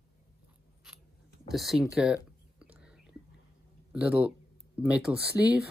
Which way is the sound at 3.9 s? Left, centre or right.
Centre.